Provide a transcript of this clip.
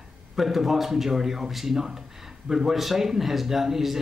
But the vast majority obviously not. But what Satan has done is